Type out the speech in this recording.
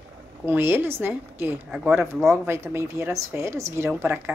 Com eles, né? Porque agora logo vai também vir as férias, virão para cá.